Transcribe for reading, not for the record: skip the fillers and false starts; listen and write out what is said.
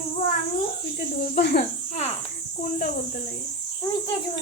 আমি। তুইতে ধরবা? হ্যাঁ। কোনটা বলতে লাগে? তুইতে।